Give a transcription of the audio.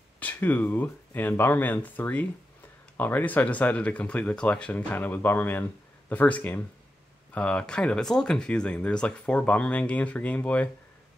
2 and Bomberman 3 already, so I decided to complete the collection kind of with Bomberman, the first game. Kind of. It's a little confusing. There's like 4 Bomberman games for Game Boy.